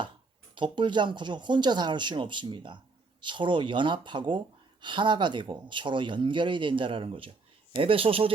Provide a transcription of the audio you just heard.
독불장군으로 혼자 다 할 수는 없습니다. 서로 연합하고 하나가 되고 서로 연결해야 된다라는 거죠. 에베소서.